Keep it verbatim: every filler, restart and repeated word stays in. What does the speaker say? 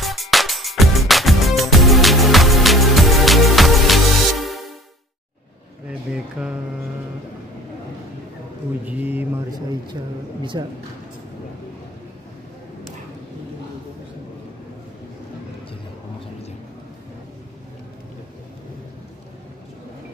Rebecca, Puji, Marisa Ica, bisa.